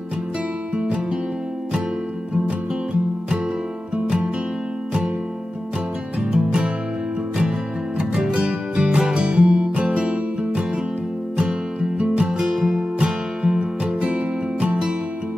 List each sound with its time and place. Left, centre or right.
0.7 s music: right
3.9 s music: right
6.3 s music: right
8.1 s music: right
12.0 s music: centre